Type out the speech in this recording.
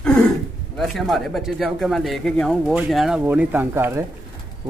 वैसे हमारे बच्चे जब के मैं लेके गया हूँ, वो जो है ना, वो नहीं तंग कर रहे।